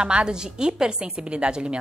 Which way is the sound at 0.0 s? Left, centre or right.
Right.